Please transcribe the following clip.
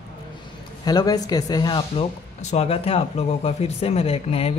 Hello guys, कैसे हैं आप लोग? स्वागत है आप लोगों का फिर से मेरे एक नए।